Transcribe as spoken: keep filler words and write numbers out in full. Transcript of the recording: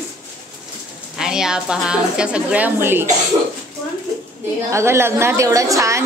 आणि या पहा आमच्या सगळ्या मुली. अगं, लग्नात एवढं छान.